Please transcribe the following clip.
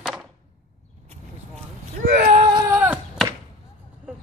There's one.